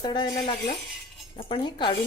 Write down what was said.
तडायला लागलं, आपण हे काढून.